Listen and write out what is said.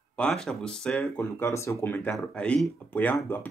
Basta você colocar o seu comentário aí, apoiando.